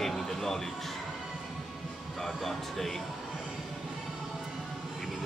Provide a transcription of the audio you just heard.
Gave me the knowledge that I got today. Gave me